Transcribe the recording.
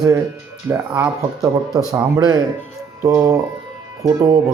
એટલે આ ફક્ત ફક્ત સાંભળે તો ખોટો.